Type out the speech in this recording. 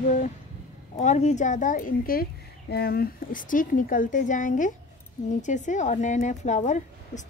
और भी ज़्यादा इनके स्टिक निकलते जाएंगे नीचे से और नए नए फ्लावर।